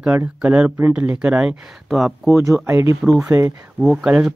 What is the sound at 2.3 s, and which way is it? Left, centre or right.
Speech, right.